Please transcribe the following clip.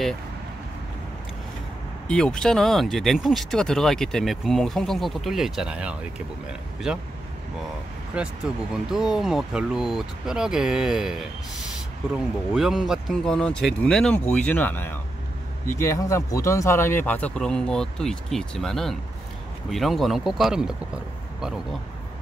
이 옵션은 이제 냉풍 시트가 들어가 있기 때문에 구멍 송송송송 뚫려 있잖아요. 이렇게 보면, 그죠? 뭐 crest 부분도 뭐 별로 특별하게 그런 뭐 오염 같은 거는 제 눈에는 보이지는 않아요. 이게 항상 보던 사람이 봐서 그런 것도 있긴 있지만은 뭐 이런 거는 꽃가루입니다. 꽃가루, 꽃가루고.